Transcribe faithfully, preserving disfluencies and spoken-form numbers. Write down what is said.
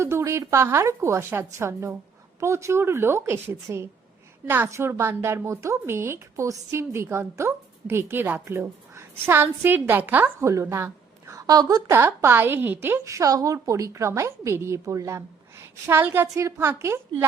দূরের পাহাড় কুয়াশাচ্ছন্ন, প্রচুর লোক এসেছে। নাছোড় বান্দার মতো মেঘ পশ্চিম দিগন্ত ঢেকে রাখল। সানসেট দেখা হলো না। অগত্যা পায়ে হেঁটে শহর পরিক্রমায় বেরিয়ে পড়লাম। শালগাছের ফাঁকে।